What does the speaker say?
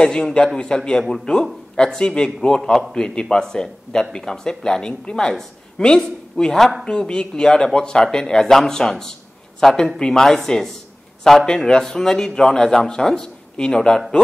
Assume that we shall be able to achieve a growth of 20%. That becomes a planning premise. Means we have to be clear about certain assumptions, certain premises, certain rationally drawn assumptions in order to